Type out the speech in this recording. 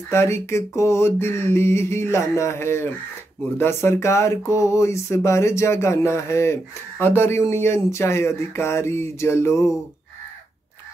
तारीख को दिल्ली हिलाना है, मुर्दा सरकार को इस बार जगाना है। अदर यूनियन चाहे अधिकारी जलो।